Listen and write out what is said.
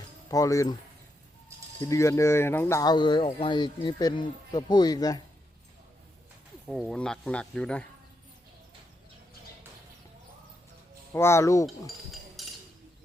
พ่อลืน ที่เดือนเลยน้องดาวเลยออกมาอีกนี่เป็นตัวผู้อีกนะ โอ้โหหนักหนักอยู่นะ เพราะว่าลูก